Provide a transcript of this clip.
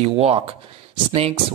Walk. Snakes.